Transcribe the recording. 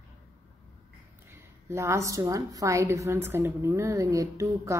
Last one 5 difference கண்டுபிடிக்கணும். இங்கே 2.